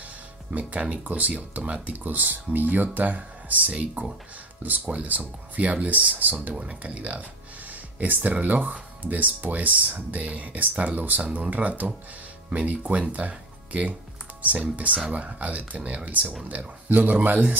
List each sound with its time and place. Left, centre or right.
0.5 s speech: right
6.5 s speech: right
15.0 s speech: right